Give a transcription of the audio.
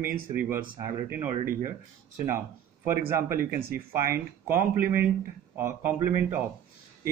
Means reverse. I have written already here. So now, for example, you can see find complement of.